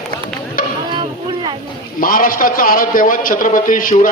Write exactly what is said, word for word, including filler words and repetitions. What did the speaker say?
महाराष्ट्राचा आराध्य दैवत छत्रपती शिवराय.